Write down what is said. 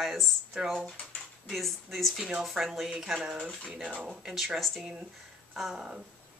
They're all these female-friendly kind of, you know, interesting.